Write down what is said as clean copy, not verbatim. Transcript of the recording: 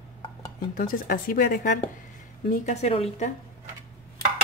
Entonces así voy a dejar mi cacerolita.